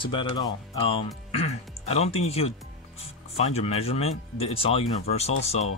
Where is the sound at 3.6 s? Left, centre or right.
Left.